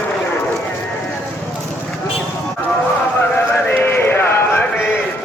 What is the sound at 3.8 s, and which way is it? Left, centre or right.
Music, left.